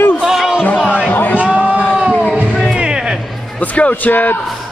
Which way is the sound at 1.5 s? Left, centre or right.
Right.